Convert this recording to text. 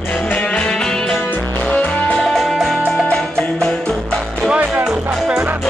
Bailan los sanpedranos.